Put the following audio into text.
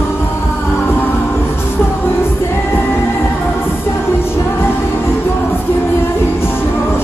Чтобы сделался печальный тот, с кем я еще.